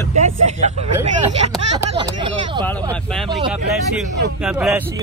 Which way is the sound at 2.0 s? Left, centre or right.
Centre.